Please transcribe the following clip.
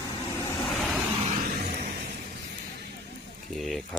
โอเคครับ